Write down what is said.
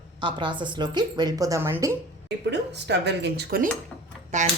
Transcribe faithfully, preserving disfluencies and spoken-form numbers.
ఆ ప్రాసెస్లోకి వెళ్ళిపోదామండి. ఇప్పుడు స్టవ్ వెలిగించుకొని ప్యాన్.